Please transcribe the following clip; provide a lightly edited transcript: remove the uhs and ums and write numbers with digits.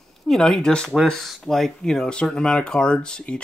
You know, he just lists, like, you know, a certain amount of cards each